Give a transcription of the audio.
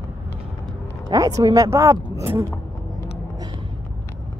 All right, so we met Bob.